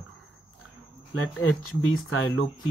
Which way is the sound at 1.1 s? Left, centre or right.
Left.